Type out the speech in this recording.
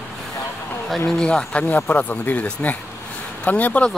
はい、右がタニアプラザのビルですね。タニアプラザ。